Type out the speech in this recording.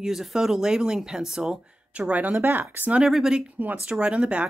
Use a photolabeling pencil to write on the backs. Not everybody wants to write on the back.